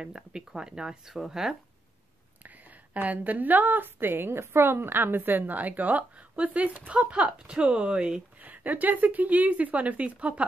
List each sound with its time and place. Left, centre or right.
0.0 s speech: right
2.4 s a woman's voice: right
8.4 s a woman's voice: right